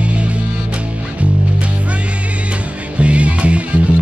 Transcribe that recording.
Free to be me.